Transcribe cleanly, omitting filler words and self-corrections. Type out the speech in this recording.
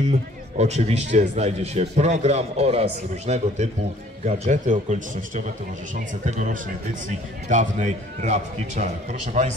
Oczywiście znajdzie się program oraz różnego typu gadżety okolicznościowe towarzyszące tegorocznej edycji dawnej Rabki Czar. Proszę Państwa.